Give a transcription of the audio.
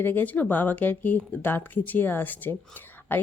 গেছিলো, বাবাকে আর কি দাঁত খিচিয়ে আসছে। আর।